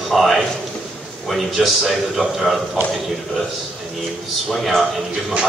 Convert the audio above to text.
Hi when you've just saved the Doctor out of the pocket universe, and you swing out and you give him a high.